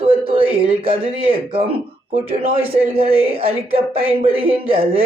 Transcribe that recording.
மருத்துவத்துறையில் கதிரியக்கம் புற்றுநோய் செல்களை அழிக்க பயன்படுகின்றது.